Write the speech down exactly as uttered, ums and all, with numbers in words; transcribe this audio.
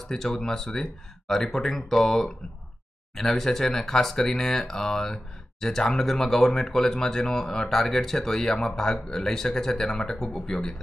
થી ચૌદ માર્ચ સુધી રિપોર્ટિંગ, તો એના વિશે છે. અને ખાસ કરીને જે જામનગરમાં ગવર્મેન્ટ કોલેજમાં જેનો ટાર્ગેટ છે, તો એ આમાં ભાગ લઈ શકે છે, તેના માટે ખૂબ ઉપયોગી થશે.